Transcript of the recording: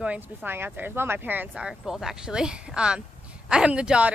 Going to be flying out there as well. My parents are both actually. I am the daughter.